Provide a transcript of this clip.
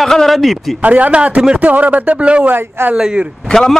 Qadara dhiibti. Aryaadhaha timirti horeba dab loo waay aa la yidhi. Kalama.